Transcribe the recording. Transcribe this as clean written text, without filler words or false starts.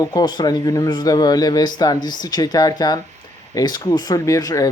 Costner hani günümüzde böyle western dizisi çekerken eski usul bir